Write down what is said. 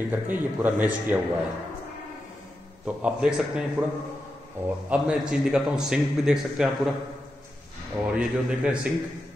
करके ये पूरा मैच किया हुआ है। तो आप देख सकते हैं पूरा। और अब मैं एक चीज़ दिखाता हूँ, सिंक भी देख सकते हैं आप पूरा। और ये जो देख रहे हैं सिंक।